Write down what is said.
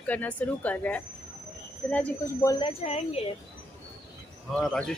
करना शुरू कर रहे हैं। सिन्हा जी कुछ बोलना चाहेंगे? हाँ, राजेश।